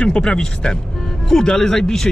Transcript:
Poprawić wstęp. Kurde, ale zajebiście.